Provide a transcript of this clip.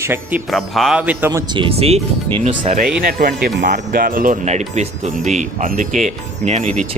శక్తి ప్రభావితము చేసి నిన్ను సరైనటువంటి మార్గాలలో నడిపిస్తుంది. అందుకే నేను ఇది.